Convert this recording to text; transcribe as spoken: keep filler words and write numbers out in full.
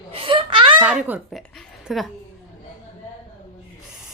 ಸಾರಿ ಕೊರ್ಪೆ ತುಗ.